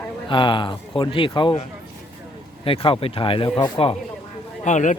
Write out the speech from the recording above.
คนที่เขา ได้เข้าไปถ่ายแล้วเขาก็ อ้าวแล้ว